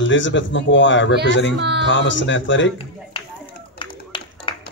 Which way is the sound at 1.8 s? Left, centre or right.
Left.